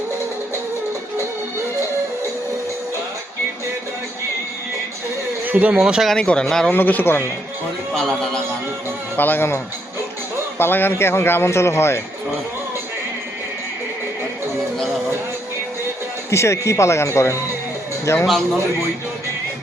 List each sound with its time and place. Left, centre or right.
5.5 s speech: right
5.8 s speech: centre
6.1 s speech: centre
6.7 s speech: left
7.9 s speech: centre
9.1 s speech: left
10.6 s speech: left
16.3 s speech: left